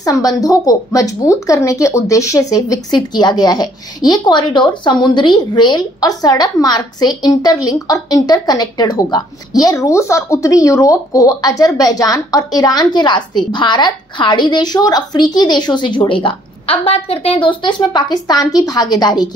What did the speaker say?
संबंधों को मजबूत करने के उद्देश्य से विकसित किया गया है। ये कॉरिडोर समुद्री, रेल और सड़क मार्ग से इंटरलिंक और इंटरकनेक्टेड होगा। यह रूस और उत्तरी यूरोप को अजरबैजान और ईरान के रास्ते भारत, खाड़ी देशों और अफ्रीकी देशों से जोड़ेगा। अब बात करते हैं दोस्तों इसमें पाकिस्तान की भागीदारी की।